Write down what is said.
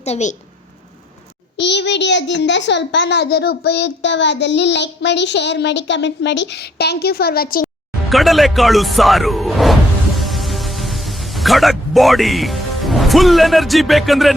ಈ ವಿಡಿಯೋದಿಂದ ಸ್ವಲ್ಪನಾದರೂ ಉಪಯುಕ್ತವಾದಲ್ಲಿ ಲೈಕ್ ಮಾಡಿ, ಶೇರ್ ಮಾಡಿ, ಕಮೆಂಟ್ ಮಾಡಿ. Thank you for watching. ಕಡಲೆಕಾಳು ಸಾರು, ಖಡಕ್ body, full energy ಬೇಕಂದ್ರೆ.